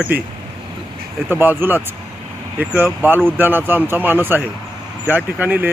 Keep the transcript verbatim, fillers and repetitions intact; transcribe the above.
इथं बाजूलाच एक बाल उद्यानाचा आमचा मानस आहे, ज्या ठिकाणी.